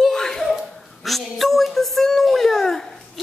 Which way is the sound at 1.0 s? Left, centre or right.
Centre.